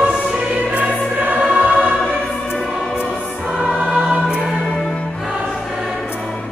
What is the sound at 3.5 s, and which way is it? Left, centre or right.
Music, right.